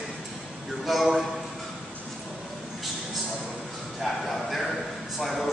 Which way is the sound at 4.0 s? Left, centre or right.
Centre.